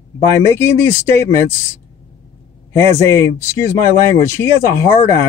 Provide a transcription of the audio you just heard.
By making these statements, has a, excuse my language, he has a hard-on.